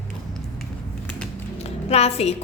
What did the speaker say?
ราศี